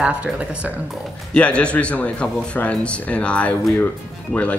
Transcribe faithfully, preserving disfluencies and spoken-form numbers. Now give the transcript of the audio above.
After like a certain goal. Yeah, just recently a couple of friends and I, we were like,